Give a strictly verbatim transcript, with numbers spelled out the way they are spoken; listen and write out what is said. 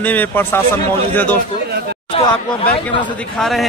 में प्रशासन मौजूद है दोस्तों। तो आपको हम बैक कैमरा से दिखा रहे हैं।